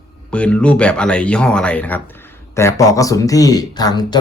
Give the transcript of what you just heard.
ปืนรูปแบบอะไรยี่ห้ออะไรนะครับ แต่ปลอกกระสุนที่ทางเจ้า